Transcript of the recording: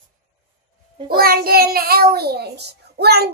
We're the aliens. We're